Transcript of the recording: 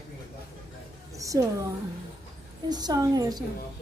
So, this song is.